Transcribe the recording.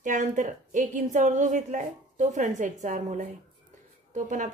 त्यानंतर 1 इंचावर जो घेतला आहे तो फ्रंट साईडचा आर्महोल आहे, तो पण.